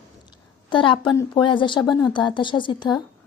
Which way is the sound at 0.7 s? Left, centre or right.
Left.